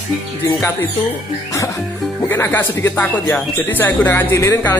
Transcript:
Jingkat itu mungkin agak sedikit takut ya. Jadi saya gunakan cililin karena